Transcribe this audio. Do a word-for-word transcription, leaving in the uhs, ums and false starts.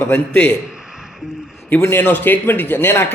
అంతే. ఇప్పుడు నేను స్టేట్మెంట్ ఇచ్చాను, నేను.